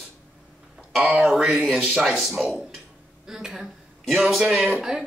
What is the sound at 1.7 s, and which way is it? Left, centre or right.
Speech, centre.